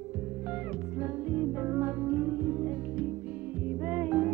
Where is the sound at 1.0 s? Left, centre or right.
Centre.